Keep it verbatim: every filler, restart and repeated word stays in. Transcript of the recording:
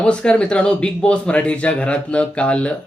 नमस्कार मित्रांनो, big boss मराठीच्या घरातनं काल.